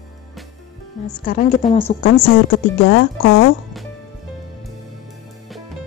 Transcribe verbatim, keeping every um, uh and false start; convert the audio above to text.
Nah, sekarang kita masukkan sayur ketiga, kol.